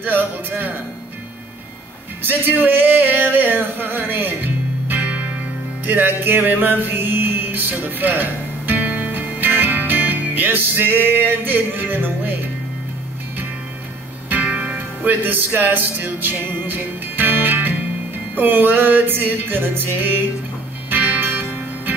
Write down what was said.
Double time. Is it too heavy, honey? Did I carry my piece of the fire? Yes, standing in the way, with the sky still changing. What's it gonna take?